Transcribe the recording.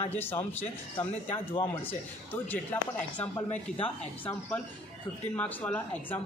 જે સમ છે તમને ત્યાં જોવા મળશે. તો જેટલા પણ એક્ઝામ્પલ મેં કીધા, એક્ઝામ્પલ 15 માર્ક્સવાળા એક્ઝામ્પલ.